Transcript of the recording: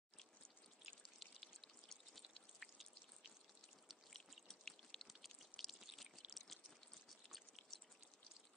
(no speech)